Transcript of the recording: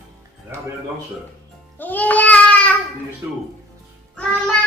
Ja, ben je aan het dansen? Ja. In je stoel. Mama.